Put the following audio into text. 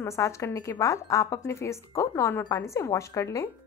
Massage करने के बाद आप अपने फेस को नॉर्मल पानी से वॉश कर लें।